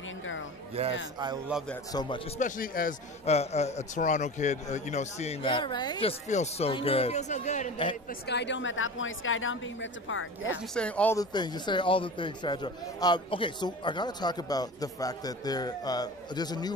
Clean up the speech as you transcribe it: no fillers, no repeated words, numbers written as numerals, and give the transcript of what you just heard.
Girl. Yes, I love that so much, especially as a Toronto kid, you know, seeing that. Yeah, right? Just feels so good. I know, it feels so good. And the Skydome at that point, Skydome being ripped apart. Yes, you're saying all the things. You're saying all the things, Sandra. Okay, so I got to talk about the fact that there's a new